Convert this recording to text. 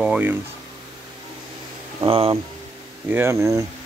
Volumes. Yeah, man.